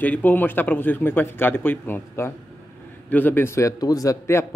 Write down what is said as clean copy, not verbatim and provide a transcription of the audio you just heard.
E depois eu vou mostrar pra vocês como é que vai ficar depois de pronto, tá? Deus abençoe a todos, até a próxima.